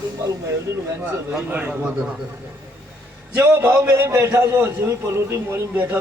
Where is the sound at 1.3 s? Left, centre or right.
Right.